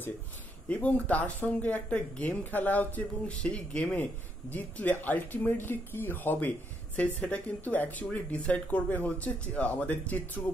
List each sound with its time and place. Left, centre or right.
0.7 s speech: left
7.0 s speech: left